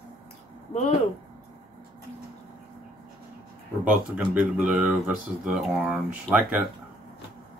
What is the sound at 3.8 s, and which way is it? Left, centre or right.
Speech, centre.